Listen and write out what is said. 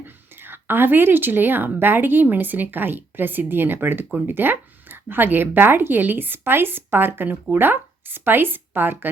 ಹಾವೇರಿ ಜಿಲ್ಲೆಯ ಬ್ಯಾಡಗಿ ಮೆಣಸಿನಕಾಯಿ ಪ್ರಸಿದ್ಧಿಯನ್ನು ಪಡೆದುಕೊಂಡಿದೆ. ಹಾಗೆ ಬ್ಯಾಡಗಿಯಲ್ಲಿ ಸ್ಪೈಸ್ ಪಾರ್ಕನ್ನು ಕೂಡ.